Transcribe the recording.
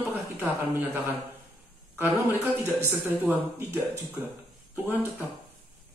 Apakah kita akan menyatakan karena mereka tidak disertai Tuhan? Tidak juga. Tuhan tetap.